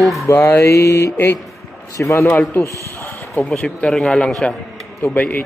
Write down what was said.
2x8 Shimano Altus. Combo shifter nga lang siya. 2x8.